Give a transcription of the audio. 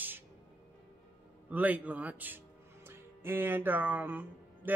Late lunch. And